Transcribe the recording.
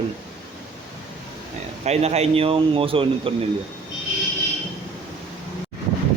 Ayan. Kain na kain yung nguso ng tornilyo.